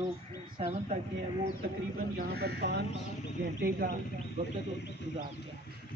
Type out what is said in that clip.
7 तक हैं, वो तकरीबन यहाँ पर 5 घंटे का वक्त गुजारते हैं।